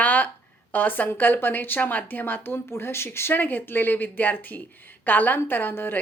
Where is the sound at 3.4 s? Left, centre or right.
Left.